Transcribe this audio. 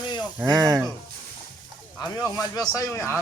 হ্যাঁ। আমিও মাছ ব্যবসায়ী।